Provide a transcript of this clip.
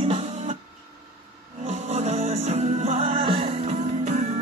我的心怀。